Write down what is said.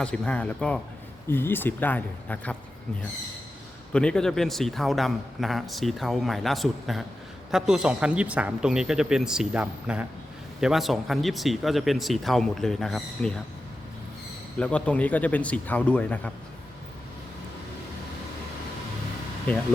95 แล้วก็ E 20ได้เลยนะครับนี่ฮะ ตัวนี้ก็จะเป็นสีเทาดำนะฮะสีเทาใหม่ล่าสุดนะฮะถ้าตัว 2023 ตรงนี้ก็จะเป็นสีดำนะฮะแต่ว่า 2024 ก็จะเป็นสีเทาหมดเลยนะครับนี่ครับ แล้วก็ตรงนี้ก็จะเป็นสีเทาด้วยนะครับ เนี่ย